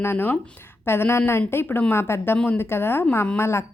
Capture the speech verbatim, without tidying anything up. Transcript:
పెదనాన్న అంటే ఇప్పుడు మా పెద్దమ్మ ఉంది కదా, మా అమ్మ.